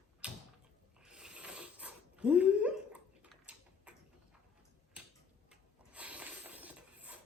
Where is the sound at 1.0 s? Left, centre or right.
Centre.